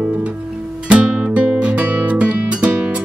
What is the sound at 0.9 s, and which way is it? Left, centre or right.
Music, right.